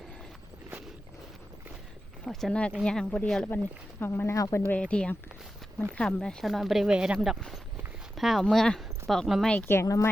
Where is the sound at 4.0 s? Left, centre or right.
Left.